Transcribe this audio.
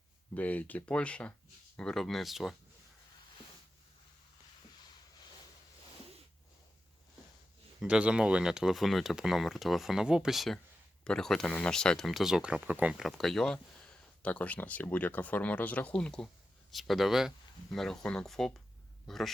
Деякі Польща, виробництво. Для замовлення телефонуйте по номеру телефону в описі. Переходьте на наш сайт mtzo.com.ua. Також у нас є будь-яка форма розрахунку з ПДВ на рахунок ФОП.